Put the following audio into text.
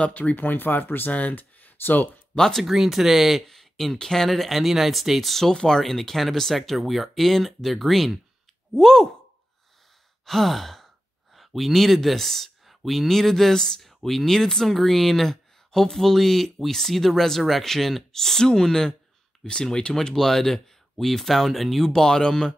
Up 3.5%. So lots of green today in Canada and the United States. So far in the cannabis sector, we are in the green. Woo! Huh. We needed this. We needed this. We needed some green. Hopefully, we see the resurrection soon. We've seen way too much blood. We've found a new bottom.